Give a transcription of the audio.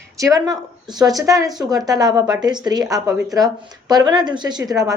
જીવનમાં સ્વચ્છતા અને સુઘડતા લાવવા માટે સ્ત્રી આ પવિત્ર પર્વના દિવસે શીતળા.